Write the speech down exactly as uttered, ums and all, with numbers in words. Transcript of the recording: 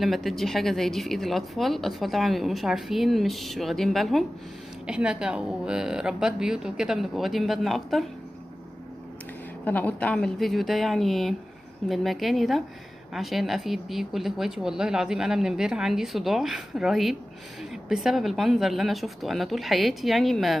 لما تدي حاجة زي دي في ايد الأطفال، الأطفال طبعا بيبقوا مش عارفين، مش واخدين بالهم. إحنا كربات بيوت وكده بنبقى واخدين بالنا أكتر. فأنا قلت اعمل الفيديو ده يعني من مكاني ده عشان أفيد بيه كل اخواتي. والله العظيم أنا من امبارح عندي صداع رهيب بسبب المنظر اللي أنا شفته. أنا طول حياتي يعني ما.